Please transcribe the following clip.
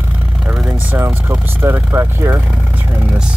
Everything sounds copacetic back here. Turn this